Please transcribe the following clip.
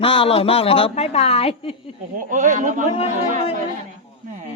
น่าอร่อยมากเลยครับ บายบาย โอ้โหเอ้ยลุกลุก แหม